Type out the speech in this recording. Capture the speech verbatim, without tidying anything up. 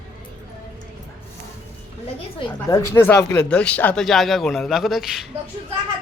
लगेच होईल. दक्षने साफ केलं. दक्ष हाताची आगा होणार. दाखव दक्ष. दक्षूचा हात.